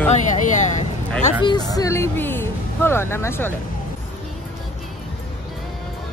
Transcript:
Oh yeah. I feel sleepy. Hold on, let me show you.